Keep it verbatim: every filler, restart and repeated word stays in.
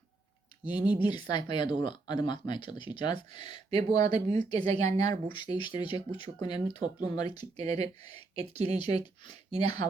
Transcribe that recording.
Yeni bir sayfaya doğru adım atmaya çalışacağız. Ve bu arada büyük gezegenler burç değiştirecek. Bu çok önemli, toplumları, kitleleri etkileyecek. Yine hava